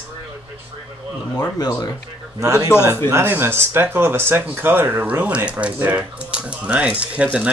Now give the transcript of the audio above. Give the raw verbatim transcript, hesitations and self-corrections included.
Lamar Miller. Not even a, not even a speckle of a second color to ruin it right there. That's nice. Kept it nice.